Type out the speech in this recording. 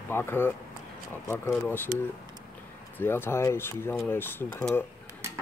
8颗，8颗螺丝，只要拆其中的4颗。